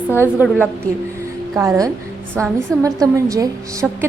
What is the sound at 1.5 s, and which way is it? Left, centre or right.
A woman's voice, centre.